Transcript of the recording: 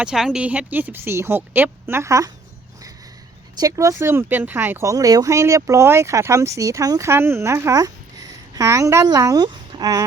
ช้าง DH 24 6F นะคะ เช็ครั่วซึมเปลี่ยนถ่ายของเหลวให้เรียบร้อยค่ะทำสีทั้งคันนะคะ หางด้านหลัง